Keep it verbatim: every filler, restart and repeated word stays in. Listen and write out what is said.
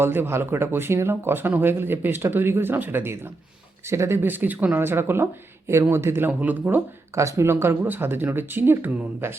দিয়ে ভালো করে এটা কষিয়ে নিলাম। কষানো হয়ে গেলে যে পেস্টটা তৈরি করেছিলাম সেটা দিয়ে দিলাম। সেটা দিয়ে বেশ কিছুক্ষণ নাড়াচাড়া করলাম। এর মধ্যে দিলাম হলুদ গুঁড়ো, কাশ্মীর লঙ্কার গুঁড়ো, স্বাদের জন্য একটু চিনি, একটু নুন, ব্যাস।